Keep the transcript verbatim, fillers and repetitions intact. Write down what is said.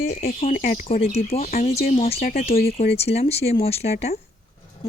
এখন অ্যাড করে দিব আমি যে মশলাটা তৈরি করেছিলাম সেই মশলাটা।